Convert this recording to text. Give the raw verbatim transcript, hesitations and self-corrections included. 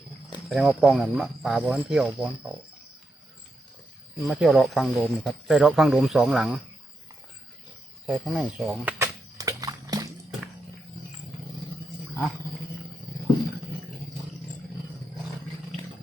แสดงว่าปองนั้นมาปลาบอนเที่ยวบอนเขา มาเที่ยวเลาะฟังโดมนี่ครับใส่เลาะฟังโดมสองหลัง ใส่ข้างในสอง อ่ะ